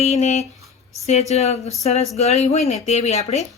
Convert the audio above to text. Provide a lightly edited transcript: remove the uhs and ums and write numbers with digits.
ને સેજ સરસ ગળી હોય ને તેવી આપણે.